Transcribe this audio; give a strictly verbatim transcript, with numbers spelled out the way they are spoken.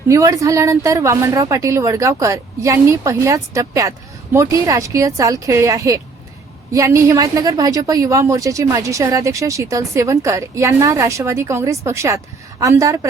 निवड झाल्यानंतर वामनराव पाटील वडगावकर यांनी पहिल्याच टप्प्यात मोठी राजकीय चाल खेळली आहे. यांनी हिमायतनगर भाजप युवा मोर्चाचे माजी शहराध्यक्ष शीतल सेवनकर यांना राष्ट्रवादी काँग्रेस पक्षात आमदार.